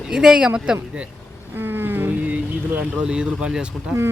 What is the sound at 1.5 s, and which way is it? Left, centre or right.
Boat, right.